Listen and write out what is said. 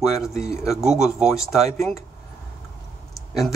Where the Google Voice typing. In